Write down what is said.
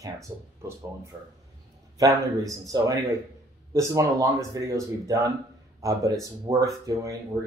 Canceled, postponed for family reasons. So anyway, this is one of the longest videos we've done, but it's worth doing. We're